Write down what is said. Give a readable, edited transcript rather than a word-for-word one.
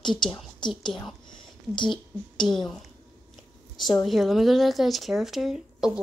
Get down, get down, get down. So here, let me go to that guy's character. Oh,